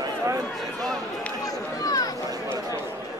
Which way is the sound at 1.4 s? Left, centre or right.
Left.